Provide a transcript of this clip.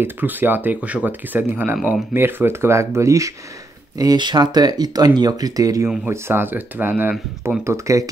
Plusz játékosokat kiszedni, hanem a mérföldkövekből is. És hát itt annyi a kritérium, hogy 150 pontot kell.